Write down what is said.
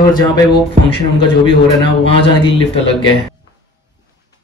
और जहाँ पे वो फंक्शन उनका जो भी हो रहा है ना, वहाँ जाने के लिए लिफ्ट अलग है।